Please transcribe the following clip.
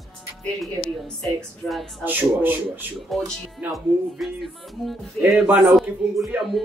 Very heavy on sex, drugs, alcohol, orgy, Na movies. Movies. Eh bana, ukifungulia.